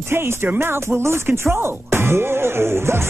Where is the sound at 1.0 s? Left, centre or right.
Right.